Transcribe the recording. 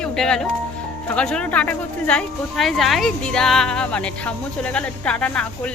উঠে গেল। সকাল সকাল টাটা করতে যাই, কোথায় যাই, দিদা মানে ঠাম্মু চলে গেল, একটু টাটা না করলে।